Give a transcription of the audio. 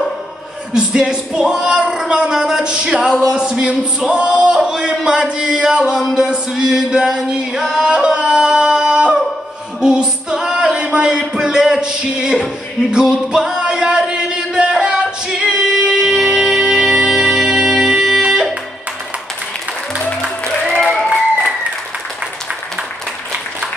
Здесь порвано начало свинцовым одеялом. До свидания. Устали мои плечи. Goodbye, arrivederci.